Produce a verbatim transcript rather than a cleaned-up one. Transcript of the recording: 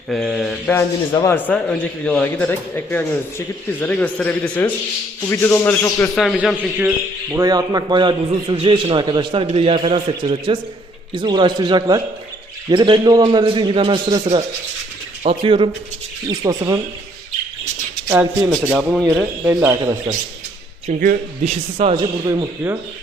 Ee, beğendiğiniz de varsa önceki videolara giderek ekran görüntüsü çekip bizlere gösterebilirsiniz. Bu videoda onları çok göstermeyeceğim çünkü buraya atmak bayağı bir uzun süreceği için arkadaşlar, bir de yer falan seçeceğiz edeceğiz. Bizi uğraştıracaklar. Yeri belli olanlar dediğim gibi hemen sıra sıra atıyorum. Şu üst vasıfın erkeği mesela, bunun yeri belli arkadaşlar. Çünkü dişisi sadece burada yumurtluyor.